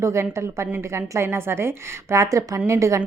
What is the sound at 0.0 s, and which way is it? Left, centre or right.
A woman's voice, right.